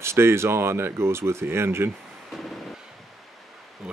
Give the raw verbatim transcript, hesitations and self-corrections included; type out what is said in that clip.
Stays on, that goes with the engine.